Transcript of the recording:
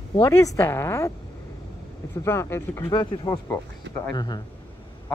What is that? It's a converted horse box that I